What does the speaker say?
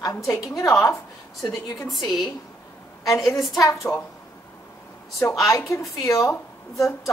I'm taking it off so that you can see, and it is tactile. So I can feel the